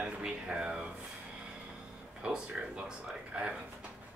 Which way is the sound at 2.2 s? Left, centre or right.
Centre.